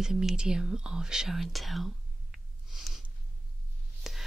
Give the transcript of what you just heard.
The medium of show and tell.